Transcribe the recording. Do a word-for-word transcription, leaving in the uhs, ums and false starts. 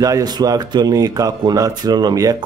Dalje su aktuelni kako u nacionalnom i